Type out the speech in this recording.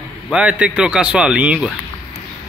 Vai ter que trocar sua língua.